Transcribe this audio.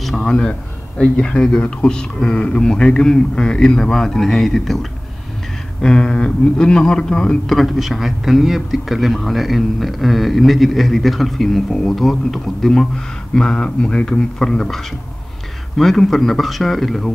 على أي حاجة تخص المهاجم إلا بعد نهاية الدوري. النهاردة طلعت إشاعات تانية بتتكلم على إن النادي الأهلي دخل في مفاوضات متقدمة مع مهاجم فرنبخشة. مهاجم فرنبخشة اللي هو.